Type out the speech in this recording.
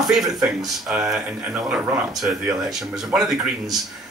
Favourite things in the run-up to the election was that one of the Greens